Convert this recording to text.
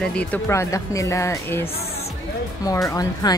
Dito product nila is more on honey.